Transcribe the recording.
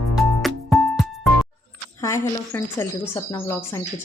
Hi, hello friends, ಎಲ್ರಿಗೂ Sapna vlogs and kitchen.